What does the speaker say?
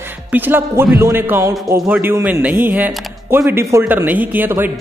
पिछला कोई भी loan account overdue में नहीं है, कोई भी डिफॉल्टर नहीं किया है, तो भाई।